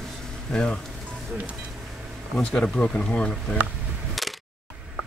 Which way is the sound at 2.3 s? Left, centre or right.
Centre.